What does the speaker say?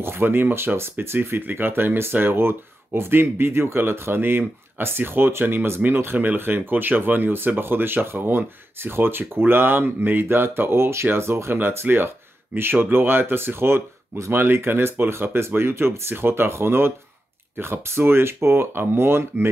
מוכוונים עכשיו ספציפית לקראת הימי סיירות, עובדים בדיוק על התכנים, השיחות שאני מזמין אתכם אליכם, כל שבוע אני עושה בחודש האחרון שיחות שכולם מידע טהור שיעזור לכם להצליח. מי שעוד לא ראה את השיחות, מוזמן להיכנס פה לחפש ביוטיוב, שיחות האחרונות, תחפשו, יש פה המון.